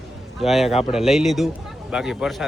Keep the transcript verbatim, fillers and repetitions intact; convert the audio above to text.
જો આ એક આપણે લઈ લીધું, બાકી પ્રસાદ.